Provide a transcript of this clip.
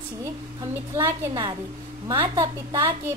छी हम मिथिला के नारी, माता पिता के।